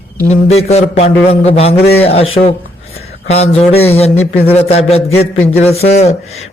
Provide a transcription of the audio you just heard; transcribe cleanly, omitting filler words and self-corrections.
निंबेकर, पांडुरंग भांगरे, अशोक खानझोडे यांनी पिंजरा ताब्यात घेत पिंजऱ्यासह.